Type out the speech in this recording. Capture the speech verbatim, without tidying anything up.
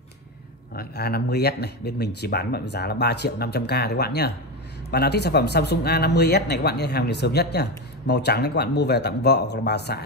Đấy, A năm mươi S này bên mình chỉ bán bạn giá là ba triệu năm trăm k các bạn nhá. Bạn nào thích sản phẩm Samsung A năm mươi S này các bạn nhé, hàng thì sớm nhất nhá. Màu trắng này các bạn mua về tặng vợ hoặc là bà xã.